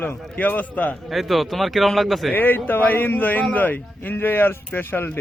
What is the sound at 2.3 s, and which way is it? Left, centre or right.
Speech, left.